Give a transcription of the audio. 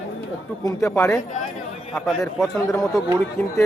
একটু কমতে পারে। আপনাদের পছন্দের মতো গরু কিনতে।